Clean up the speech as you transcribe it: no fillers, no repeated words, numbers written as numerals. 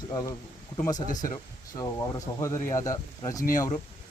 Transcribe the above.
ಕುಟುಂಬ ಸದಸ್ಯರು, ಸೊ ಅವರ ಸಹೋದರಿಯಾದ ರಜನಿ ಅವರು.